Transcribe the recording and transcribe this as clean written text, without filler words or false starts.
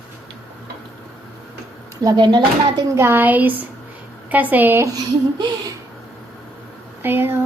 Lagay na lang natin, guys. Kasi, ayan o.